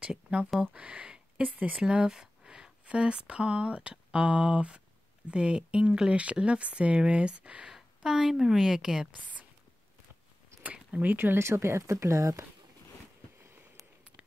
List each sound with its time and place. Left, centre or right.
0.0 s speech: right
1.8 s speech: centre
7.7 s a woman's voice: centre
10.6 s a sound: right
11.3 s speech: right